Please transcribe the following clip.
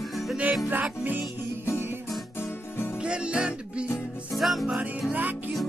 An ape like me can learn to be somebody like you.